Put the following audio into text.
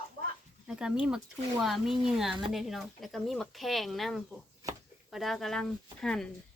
แล้วก็มีหมักถั่วมีเหยื่อมันเด้พี่น้อง แล้วก็มีหมักแข้งนำผู้ ป้าดาวกำลังหั่น